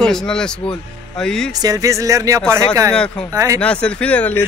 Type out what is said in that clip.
National school. आई selfie ले रहलियो पढ़े का है ना, सेल्फी ले रहलियो।